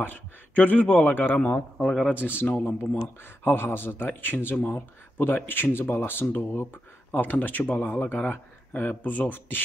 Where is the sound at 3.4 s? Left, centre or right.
Left.